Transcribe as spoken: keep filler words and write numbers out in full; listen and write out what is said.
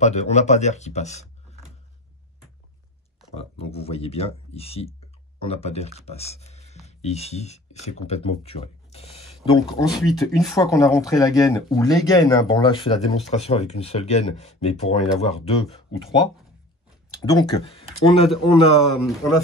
Pas de, on n'a pas d'air qui passe. Voilà, donc vous voyez bien, ici, on n'a pas d'air qui passe. Et ici, c'est complètement obturé. Donc ensuite, une fois qu'on a rentré la gaine, ou les gaines, hein, bon là je fais la démonstration avec une seule gaine, mais il pourra y en avoir deux ou trois. Donc on a, on a, on a